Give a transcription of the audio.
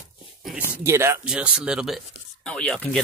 Get out just a little bit. Oh, y'all can get.